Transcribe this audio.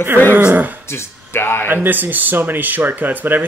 The frames just die. I'm missing so many shortcuts, but everything.